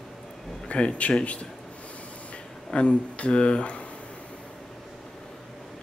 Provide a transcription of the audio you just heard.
Okay, changed. And.